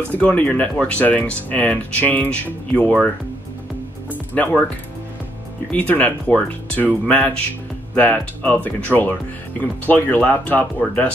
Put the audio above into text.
You have to go into your network settings and change your network, your Ethernet port to match that of the controller. You can plug your laptop or